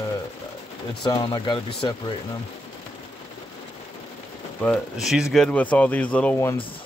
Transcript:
its own. I gotta be separating them. But she's good with all these little ones.